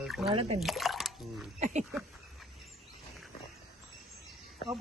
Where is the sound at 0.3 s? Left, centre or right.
Centre.